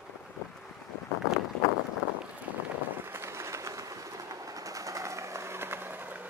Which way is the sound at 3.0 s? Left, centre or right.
Right.